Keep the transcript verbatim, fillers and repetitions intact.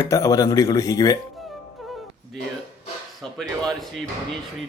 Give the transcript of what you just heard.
ಅವರ ನುಡಿಗಳು ಹೀಗಿವೆ. They Saparivar Shri Bhuvaneshwari.